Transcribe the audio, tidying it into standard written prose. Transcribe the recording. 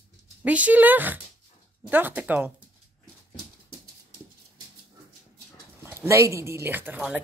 Ben je zielig? Dacht ik al. Lady die ligt er gewoon lekker.